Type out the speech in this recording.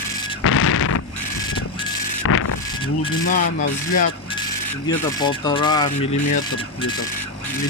Глубина, на взгляд, где-то 1,5 миллиметра, где-то.